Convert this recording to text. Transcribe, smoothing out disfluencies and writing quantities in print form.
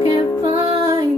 Can't find.